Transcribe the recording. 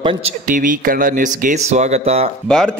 Punch TV Kannada ನ್ಯೂಸ್ಗೆ ಸ್ವಾಗತ. ಭಾರತೀಯ.